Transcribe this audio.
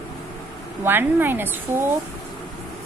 1 minus 4.